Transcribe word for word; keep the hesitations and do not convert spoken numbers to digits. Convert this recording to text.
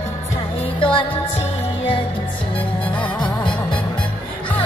裁断几人家。